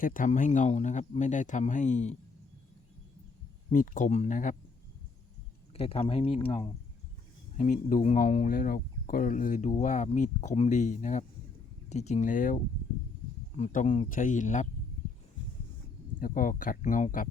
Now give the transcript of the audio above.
ค่ทำให้เงานะครับ ไม่ได้ทำให้ มีดคมนะครับ แค่ทำให้มีดเงา ให้มีดดูเงาแล้วเราก็เลยดูว่ามีดคมดีนะครับ ที่จริงแล้ว มันต้องใช้หินลับ แล้วก็ขัดเงากลับ